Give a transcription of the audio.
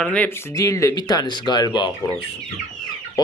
Hepsi değil de bir tanesi galiba horoz.